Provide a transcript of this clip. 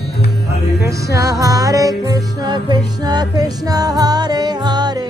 Krishna Hare Krishna, Krishna Krishna Hare Hare.